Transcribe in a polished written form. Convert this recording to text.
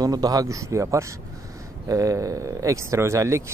Daha güçlü yapar. Ekstra özellik.